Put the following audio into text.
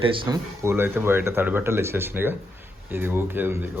వేసినాం పూలు అయితే బయట తడిబట్టలు వేసేసిన. ఇక ఇది ఊకే ఉంది.